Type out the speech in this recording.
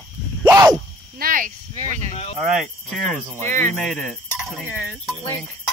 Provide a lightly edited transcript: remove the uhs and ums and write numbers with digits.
Whoa! Nice, very nice. All right, cheers. Cheers. We made it. Cheers. Clink.